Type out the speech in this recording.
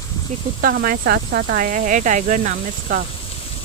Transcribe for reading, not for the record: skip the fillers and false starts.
ये कुत्ता हमारे साथ साथ आया है, टाइगर नाम है इसका।